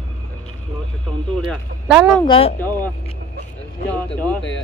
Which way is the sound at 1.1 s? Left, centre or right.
Centre.